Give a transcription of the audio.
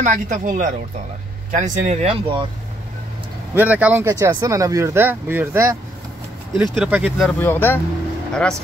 Magnitofonlari, o'rtoqlar. Konditsioneri ham bor. Bu yerda kolonkachasi, mana bu yerda, bu yerda elektropaketlar bu yoqda.